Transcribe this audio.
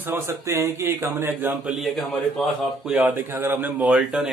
समझ सकते हैं कि एक हमने एग्जांपल लिया कि हमारे पास, आपको याद है कि अगर हमने मॉल्टन